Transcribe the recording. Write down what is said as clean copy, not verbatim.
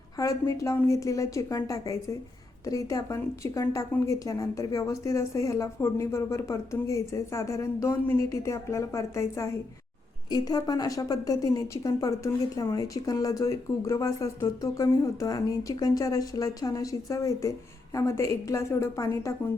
हळद मीठ लावून घेतलेलं चिकन टाकायचं आहे. तर इथे आपण चिकन टाकून घेतल्यानंतर व्यवस्थित असं ह्याला फोडणीबरोबर परतून घ्यायचं आहे. साधारण 2 मिनिट इथे आपल्याला परतायचं आहे. इथे आपण अशा पद्धतीने चिकन परतून घेतल्यामुळे चिकनला जो एक उग्रवास असतो तो कमी होतो आणि चिकनच्या रश्श्याला छान अशी चव येते. यामध्ये 1 ग्लास एवढं पाणी टाकून.